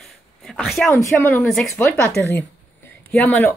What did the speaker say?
Ach ja, und hier haben wir noch eine 6 Volt Batterie. Hier haben wir eine